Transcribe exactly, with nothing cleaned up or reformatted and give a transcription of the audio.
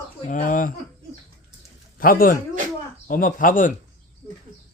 아, 밥은? 이리 와. 엄마 밥은?